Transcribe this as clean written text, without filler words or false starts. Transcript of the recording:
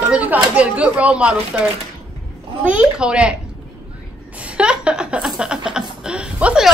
What you call it being a good role model, sir? Me? Kodak. What's your